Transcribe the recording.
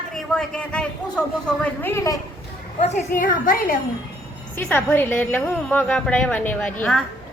હોય કે કઈ કૂસો બૂસો હોય તો વીણી લે, પછી સિંહા ભરી લે હું. સીસા ભરી લે એટલે હું મગ આપણા એવા ને એવા રહીએ. હા.